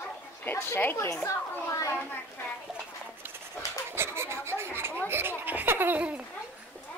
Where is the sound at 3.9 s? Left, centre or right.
Right.